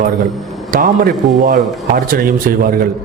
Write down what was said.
தாமரை பூவால் அர்ச்சனையும் செய்வார்கள்.